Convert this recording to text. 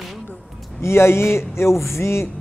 E aí eu vi.